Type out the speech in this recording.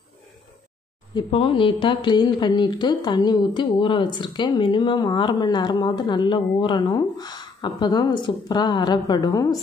இப்போது நீட்டாக க்ளீன் பண்ணிவிட்டு தண்ணி ஊற்றி ஊற வச்சுருக்கேன். மினிமம் 6 மணி நேரமாவது நல்லா ஊறணும். அப்போ தான் சூப்பராக அரைப்படும்.